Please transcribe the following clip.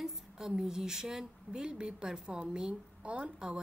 A musician will be performing on our